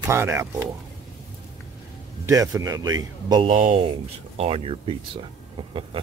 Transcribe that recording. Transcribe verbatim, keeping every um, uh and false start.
Pineapple definitely belongs on your pizza.